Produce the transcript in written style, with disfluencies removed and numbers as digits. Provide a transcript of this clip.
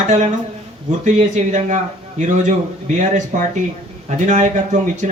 మాటలను గుర్తు చేసే విధంగా ఈరోజు బీఆర్ఎస్ పార్టీ అధినాయకత్వం ఇచ్చిన.